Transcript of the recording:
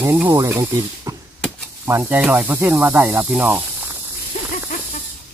เห็นฮูเลยจังสิมั่นใจ 100 เปอร์เซ็นต์ว่าได้ละพี่น้อง